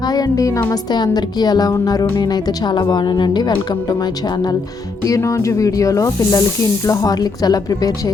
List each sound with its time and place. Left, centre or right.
0.0 s speech: left
0.7 s speech: left
1.7 s speech: left
5.0 s a woman's voice: left